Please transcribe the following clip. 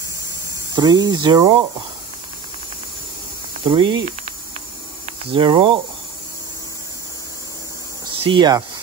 3030 CF.